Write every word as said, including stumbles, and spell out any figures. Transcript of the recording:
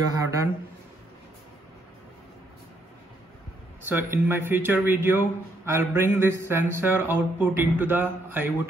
I have done. So in my future video, I'll bring this sensor output into the I O T.